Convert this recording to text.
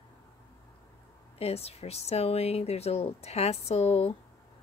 S for sewing. There's a little tassel.